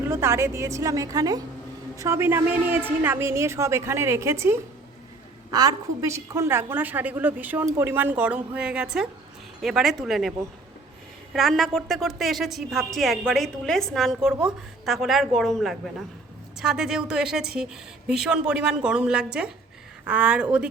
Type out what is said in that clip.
এগুলো তারে দিয়েছিলাম এখানে, সবই নামিয়ে নিয়েছি, নামিয়ে নিয়ে সব এখানে রেখেছি। আর খুব বেশিক্ষণ রাখবো না, শাড়িগুলো ভীষণ পরিমাণ গরম হয়ে গেছে, এবারে তুলে নেব। রান্না করতে করতে এসেছি, ভাবছি একবারেই তুলে স্নান করব, তাহলে আর গরম লাগবে না। ছাদে যেহেতু এসেছি ভীষণ পরিমাণ গরম লাগছে। আর ওদিকে।